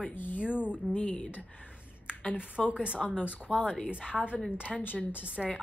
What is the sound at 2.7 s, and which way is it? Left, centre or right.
Speech, right.